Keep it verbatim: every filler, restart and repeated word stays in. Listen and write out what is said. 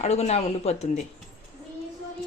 అడుగున ఉండిపోతుంది.